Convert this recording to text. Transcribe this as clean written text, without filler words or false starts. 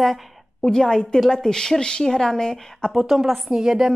Udělají tyhle ty širší hrany a potom vlastně jedeme.